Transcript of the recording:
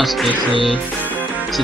Que se